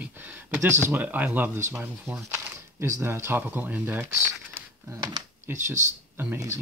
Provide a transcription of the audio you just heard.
But this is what I love this Bible for, is the topical index. It's just amazing.